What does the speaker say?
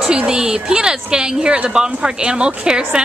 To the Peanuts gang here at the Baldwin Park Animal Care Center.